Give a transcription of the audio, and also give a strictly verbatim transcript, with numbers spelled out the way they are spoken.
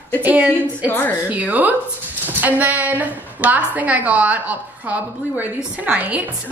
It's a and cute scarf. It's cute. And then last thing I got, I'll probably wear these tonight.